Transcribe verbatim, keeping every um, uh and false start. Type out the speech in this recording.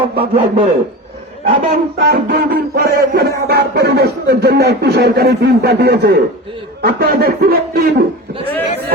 বাদ লাগবে। এবং তার দুই দিন পরে এখানে আবার পরিদর্শনের জন্য একটি সরকারি টিম পাঠিয়েছে। আপনারা দেখছিলেন টিম?